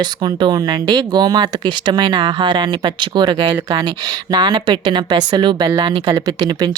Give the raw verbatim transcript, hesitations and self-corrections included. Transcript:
చేసుకుంటూ ఉండండి. గోమాతకు ఇష్టమైన ఆహారాన్ని పచ్చి కూరగాయలు కానీ నానపెట్టిన పెసలు బెల్లాన్ని కలిపి తినిపించ.